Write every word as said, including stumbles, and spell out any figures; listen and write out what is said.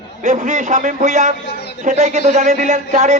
Referee Shamim Bhuiyan সেটাই কিন্তু জানিয়ে দিলেন। চারে।